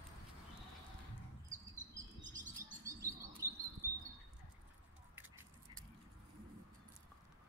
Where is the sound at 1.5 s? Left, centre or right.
Right.